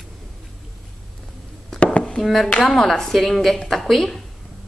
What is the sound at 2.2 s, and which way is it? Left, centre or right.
A woman's voice, centre.